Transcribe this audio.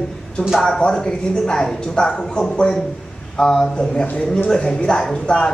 Chúng ta có được cái kiến thức này, chúng ta cũng không quên tưởng niệm đến những người thầy vĩ đại của chúng ta.